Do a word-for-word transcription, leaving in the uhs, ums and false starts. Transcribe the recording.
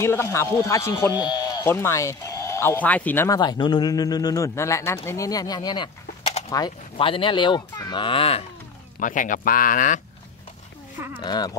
นี้เราต้องหาผู้ท้าชิงคนคนใหม่ เอาควายสีนั้นมาใส่นู่นนู่นนู่นนู่นนู่นนั่นแหละนั่นเนี่ยเนี่ยเนี่ยเนี่ยเนี่ย ควายควายตัวเนี้ยเร็วมา มาแข่งกับปลานะ อ่า